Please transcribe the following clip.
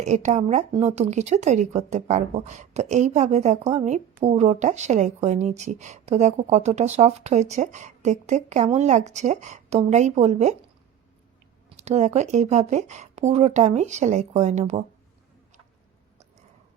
এটা আমরা নতুন কিছু তৈরি করতে পারবো। তো এইভাবে দেখো আমি পুরোটা সেলাই করে নিয়েছি। তো দেখো কতটা সফট হয়েছে, দেখতে কেমন লাগছে তোমরাই বলবে। তো দেখো এইভাবে পুরোটা আমি সেলাই করে নেব।